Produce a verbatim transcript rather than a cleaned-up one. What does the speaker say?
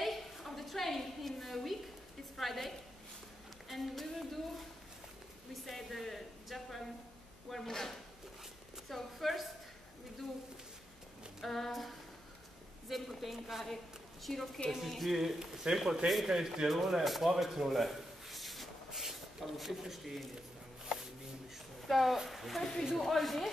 Of the training in a week. It's Friday, and we will do, we say, the Japan warming up. So first we do uh, Zenpo Tenkai, Das ist Shirokemi. Die Senpo Tenkai ist die Rolle, Vorwärtsrolle. Aber Sie verstehen jetzt einmal in Englisch. So first we do all this.